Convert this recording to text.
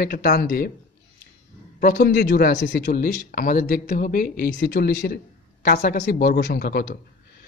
একটা টান দিয়ে প্রথম যে জোড়া আছে 46, আমাদের দেখতে হবে এই 46-এর কাছাকাছি বর্গ সংখ্যা কত।